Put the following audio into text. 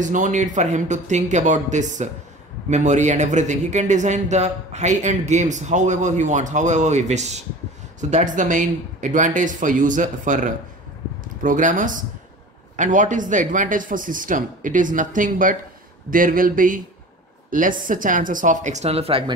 No need for him to think about this memory and everything. He can design the high-end games however he wants, however he wish. So that's the main advantage for programmers. And what is the advantage for system? It is nothing but there will be less chances of external fragmentation.